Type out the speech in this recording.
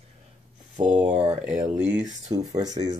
For at least 2 for 6.